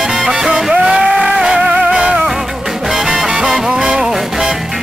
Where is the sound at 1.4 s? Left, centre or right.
Centre.